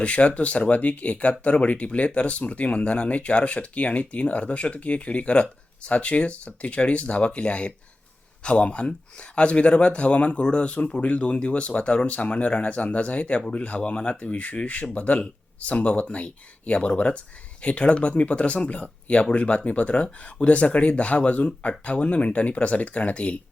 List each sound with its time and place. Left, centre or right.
0.0 s speech: left